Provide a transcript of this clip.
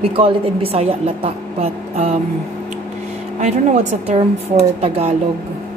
We call it in Bisaya lata, but I don't know what's the term for Tagalog.